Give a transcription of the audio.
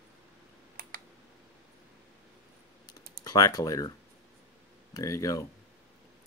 Clackulator. There you go.